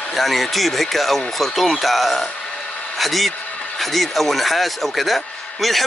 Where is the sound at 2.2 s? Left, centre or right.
Centre.